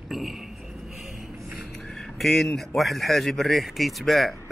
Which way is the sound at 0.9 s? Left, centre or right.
Centre.